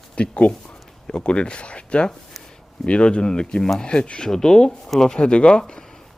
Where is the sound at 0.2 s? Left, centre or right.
Left.